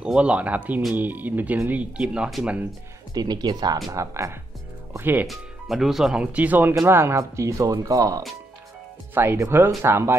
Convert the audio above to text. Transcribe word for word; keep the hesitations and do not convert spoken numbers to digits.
Overlord นะครับที่มี Imaginary Gift เนาะที่มันติดในเกียร์สามนะครับอ่ะ โอเค มาดูส่วนของ G Zone กันบ้างนะครับ G Zone ก็ ใส่ The Perk สามใบ